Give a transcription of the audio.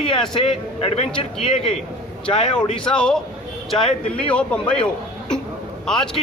ऐसे एडवेंचर किए गए, चाहे उड़ीसा हो, चाहे दिल्ली हो, बम्बई हो, आज की।